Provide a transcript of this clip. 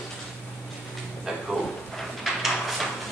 Is that cool?